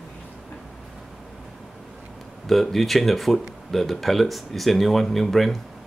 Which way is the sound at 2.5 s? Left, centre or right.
Centre.